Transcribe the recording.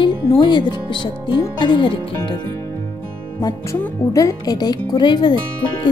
நோய் எதிர்ப்பு சக்தியும் அதிகரிக்கின்றது மற்றும் உடல் எடை குறைவதற்கும்.